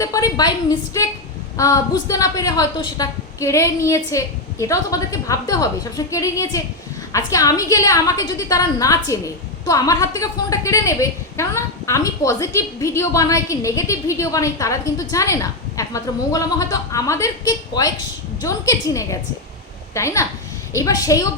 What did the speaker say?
পারে by mistake বুঝতে না পেরে হয়তো সেটা কেড়ে নিয়েছে। এটাও তোমাদেরকে ভাবতে হবে, সবসময় কেড়ে নিয়েছে। আজকে আমি গেলে আমাকে যদি তারা না চেনে তো আমার হাত থেকে ফোনটা কেড়ে নেবে, কেননা আমি পজিটিভ ভিডিও বানাই কি নেগেটিভ ভিডিও বানাই তারা কিন্তু জানে না। একমাত্র মঙ্গলামা হয়তো আমাদেরকে কয়েকজনকে চিনে গেছে, তাই না? এবার সেই।